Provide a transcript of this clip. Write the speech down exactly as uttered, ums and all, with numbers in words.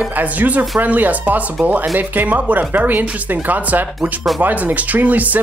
As user-friendly as possible, and they've came up with a very interesting concept which provides an extremely simple